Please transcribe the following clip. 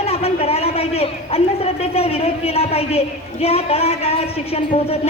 आपण करायला पाहिजे. अंधश्रद्धेचा विरोध केला पाहिजे. ज्या तळागाळात शिक्षण पोहोचत नाही.